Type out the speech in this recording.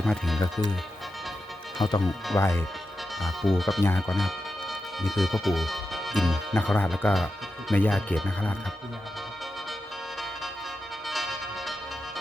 มาถึงก็คือ เขาต้องไหว้ ปู่กับย่าก่อนนะครับ นี่คือพ่อปู่อินนาคราชแล้วก็แม่ย่าเกศนาคราชครับ